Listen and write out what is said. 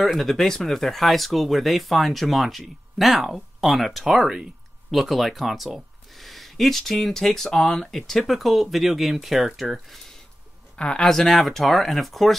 Into the basement of their high school where they find Jumanji, now on Atari lookalike console. Each teen takes on a typical video game character as an avatar, and of course